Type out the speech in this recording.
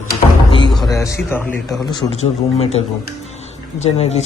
যদি এই ঘরে আসি তাহলে এটা হলো সূর্যর রুমমেটের রুম। জেনারেলি।